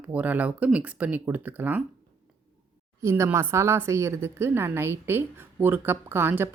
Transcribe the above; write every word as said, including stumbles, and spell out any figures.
போகிற அளவுக்கு மிக்ஸ் பண்ணி கொடுத்துக்கலாம். இந்த மசாலா செய்கிறதுக்கு நான் நைட்டே ஒரு கப் காஞ்ச.